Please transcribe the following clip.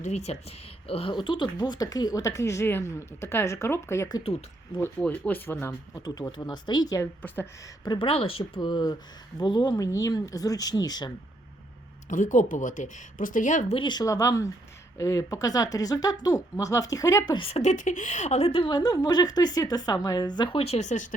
Дивіться, отут от був така же коробка, як і тут. Ось вона, отут от вона стоїть. Я її просто прибрала, щоб було мені зручніше викопувати. Просто я вирішила вам показати результат. Ну, могла втіхаря пересадити, але думаю, ну, може, хтось те саме захоче все ж.